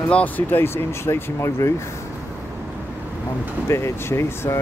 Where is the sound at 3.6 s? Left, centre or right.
Left.